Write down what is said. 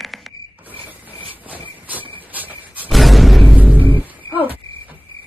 Oh.